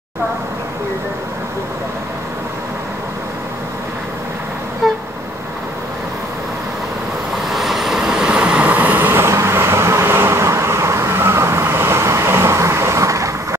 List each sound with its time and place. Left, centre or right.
4.8 s vehicle: centre
7.4 s vehicle: centre; by 13.6 s right